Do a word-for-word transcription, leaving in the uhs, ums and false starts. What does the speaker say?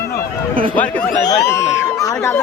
ভয়ের কিছু নাই, ভয়ের কিছু নাই। আর।